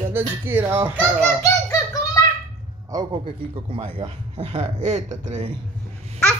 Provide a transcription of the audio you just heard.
Chiquira. Au ko ke kiko kumaiga. Eta tre.